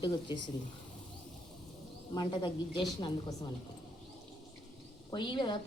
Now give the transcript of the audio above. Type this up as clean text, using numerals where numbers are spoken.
వచ్చేసింది. మంట తగ్గించేసిన అందుకోసం అని. పొయ్యి మీద.